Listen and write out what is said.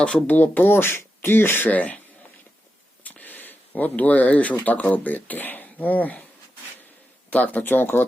Щоб було простіше. От я вирішив так робити. Ну, так, на цьому.